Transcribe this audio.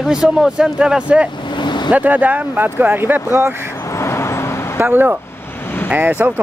Ruisseau Molson traversait Notre-Dame, en tout cas, arrivait proche, par là. Sauf qu'on